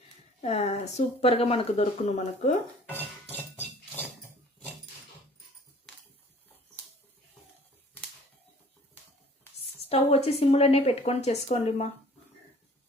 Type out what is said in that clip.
సూపర్గా మనకు దొరుకును. మనకు స్టవ్ వచ్చి సిమ్లోనే పెట్టుకొని చేసుకోండి మా.